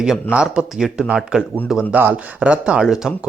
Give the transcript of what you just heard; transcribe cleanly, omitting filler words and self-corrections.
48 நாட்கள் உண்டு வந்தால் இரத்த அழுத்தம்.